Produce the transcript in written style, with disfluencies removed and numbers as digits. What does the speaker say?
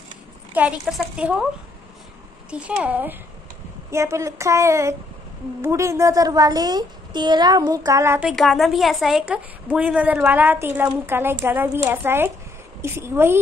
Carry कर सकते हो, ठीक है। यहाँ पे लिखा है बुरी नजर वाले तेरा मुंह काला, तो एक गाना भी ऐसा है, एक बुरी नजर वाला तेरा मुंह काला, एक गाना भी ऐसा है, इस वही।